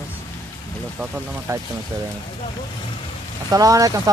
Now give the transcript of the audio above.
Bular sotildimi, qaytdimi so'raymiz. Assalomu alaykum.